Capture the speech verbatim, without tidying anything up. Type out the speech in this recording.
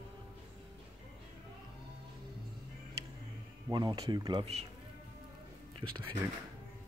One or two gloves, just a few.